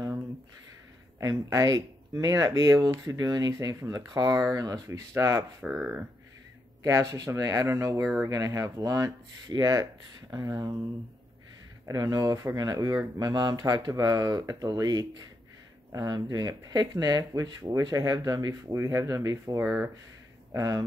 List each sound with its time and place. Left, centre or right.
1.2 s speech: right
5.7 s speech: centre
6.8 s speech: right
8.3 s speech: right
11.9 s speech: right
19.6 s speech: right
20.5 s speech: right